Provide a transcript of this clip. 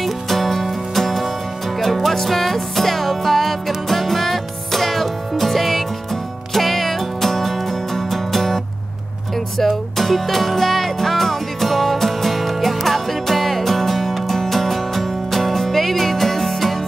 Gotta watch myself, I've gotta love myself and take care. And so keep the light on before you hop into bed. 'Cause baby, this is